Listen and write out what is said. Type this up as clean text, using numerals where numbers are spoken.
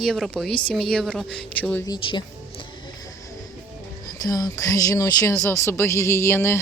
Євро, по 8 євро чоловічі. Так, жіночі засоби гігієни.